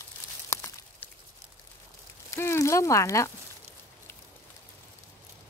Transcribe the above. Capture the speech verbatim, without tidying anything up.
อืมเริ่มหวานแล้ว